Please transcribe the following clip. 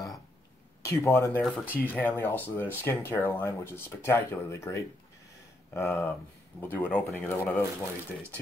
Coupon in there for Tiege Hanley, also their skincare line, which is spectacularly great. We'll do an opening of one of those one of these days, too.